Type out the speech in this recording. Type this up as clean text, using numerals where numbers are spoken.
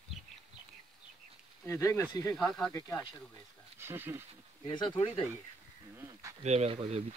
ये देख ना, सीखे खा खा के क्या असर हुआ इसका। ऐसा थोड़ी था ये। दे मेरे को।